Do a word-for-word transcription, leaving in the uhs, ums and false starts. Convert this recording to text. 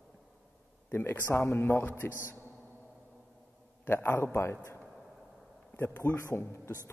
Dem Examen Mortis, der Arbeit, der Prüfung des